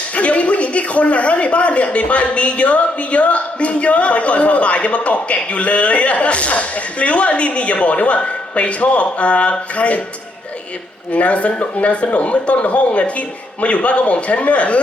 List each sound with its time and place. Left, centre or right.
0.2 s a man's voice: left
11.1 s a man's voice: left